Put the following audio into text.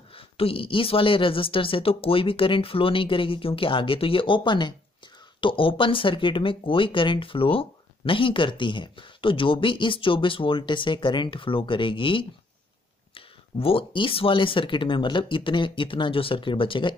तो इस वाले रेजिस्टर से तो कोई भी करंट फ्लो नहीं करेगी क्योंकि आगे तो ये ओपन है, तो ओपन सर्किट में कोई करंट फ्लो नहीं करती है। तो जो भी इस 24 वोल्ट से करंट फ्लो करेगी वो इस वाले सर्किट में, मतलब इतना जो सर्किट बचेगा।